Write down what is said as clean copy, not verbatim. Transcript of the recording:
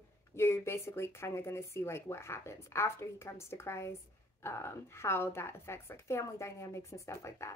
You're basically kind of going to see like what happens after he comes to Christ, how that affects like family dynamics and stuff like that.